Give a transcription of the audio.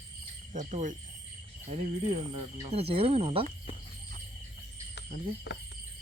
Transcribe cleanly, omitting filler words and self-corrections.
ചത്തുപോയി. അതിന് വീഡിയോ ഉണ്ടായിരുന്നു. പിന്നെ ചെറുമീനുണ്ടോ? കാണിച്ചേ.